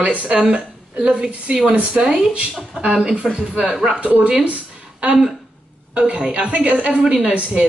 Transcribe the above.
It's lovely to see you on a stage in front of a rapt audience. Okay, I think as everybody knows here,